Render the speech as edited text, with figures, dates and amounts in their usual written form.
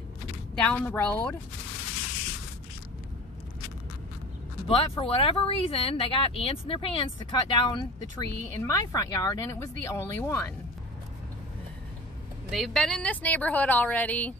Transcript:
Down the road. But for whatever reason, they got ants in their pants to cut down the tree in my front yard, and it was the only one. They've been in this neighborhood already.